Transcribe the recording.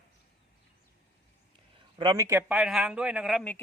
เรามีเก็บปลายทางด้วยนะครับมี